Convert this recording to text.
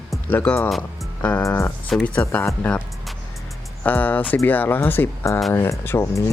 แล้วก็ สวิตช์สตาร์ทนะครับCBR 150 โฉมนี้